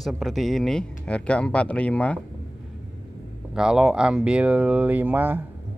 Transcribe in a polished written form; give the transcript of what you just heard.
Seperti ini, harga 45. Kalau ambil 5.